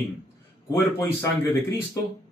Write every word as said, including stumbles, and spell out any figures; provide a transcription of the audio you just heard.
Cuerpo y sangre de Cristo.